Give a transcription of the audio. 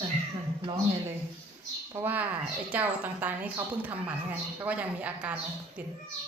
ร้องเลยเลย เพราะว่าไอ้เจ้าต่างๆนี่เขาเพิ่งทำหมันไงเขาก็ยังมีอาการติด